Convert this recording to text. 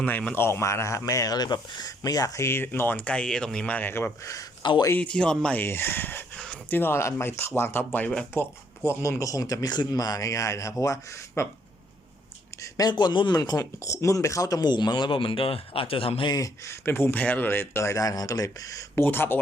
ในมันออกมานะฮะแม่ก็เลยแบบไม่อยากให้นอนใกล้ไอ้ตรงนี้มากไงก็แบบเอาไอ้ที่นอนใหม่ ที่นอนอันใหม่วางทับไว้พวกนุ่นก็คงจะไม่ขึ้นมาง่ายๆนะครับเพราะว่าแบบ แม่กลัวนุ่นมันคงนุ่นไปเข้าจมูกมั้งแล้วแบบมันก็อาจจะทำให้เป็นภูมิแพ้หรืออะไรได้นะฮะก็เลยปูทับเอาไว้